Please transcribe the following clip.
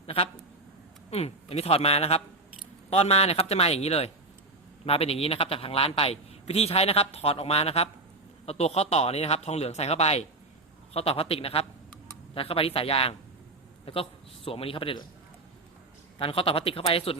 นะครับ อันนี้ถอดมานะครับ ตอนมาเนี่ยครับจะมาอย่างนี้เลย มาเป็นอย่างนี้นะครับ จากทางร้านไป วิธีใช้นะครับ ถอดออกมานะครับ เอาตัวข้อต่อนี้นะครับ ทองเหลืองใส่เข้าไป ข้อต่อพลาสติกนะครับใส่เข้าไปที่สายยาง แล้วก็สวมมันนี้เข้าไปได้เลย ดันข้อต่อพลาสติกเข้าไปให้สุด